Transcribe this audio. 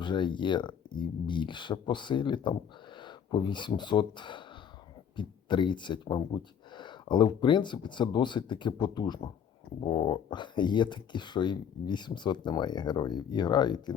Вже є і більше по силі, там по 800 під 30, мабуть. Але в принципі це досить таки потужно, бо є такі, що і 800 немає героїв. І грають, і